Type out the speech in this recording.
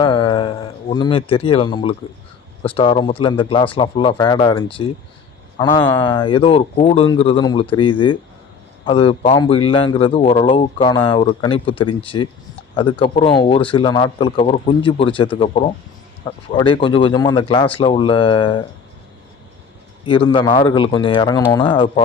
ஒன்றுமே தெரியலை நம்மளுக்கு. ஃபஸ்ட்டு ஆரம்பத்தில் இந்த கிளாஸ்லாம் ஃபுல்லாக ஃபேடாக இருந்துச்சு. ஆனால் ஏதோ ஒரு கூடுங்கிறது நம்மளுக்கு தெரியுது. அது பாம்பு இல்லைங்கிறது ஓரளவுக்கான ஒரு கணிப்பு தெரிஞ்சிச்சு. அதுக்கப்புறம் ஒரு சில நாட்களுக்கு அப்புறம் குஞ்சு பொரிச்சதுக்கப்புறம் அப்படியே கொஞ்சம் கொஞ்சமாக அந்த கிளாஸில் உள்ள இருந்த நார்கள் கொஞ்சம் இறங்குனோன்னே அது.